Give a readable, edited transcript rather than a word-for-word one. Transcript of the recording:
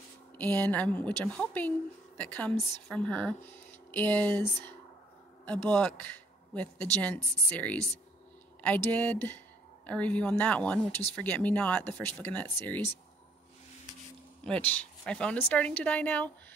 and which I'm hoping that comes from her, is a book with the Gentz series. I did a review on that one, which was Forget Me Not, the first book in that series, which my phone is starting to die now.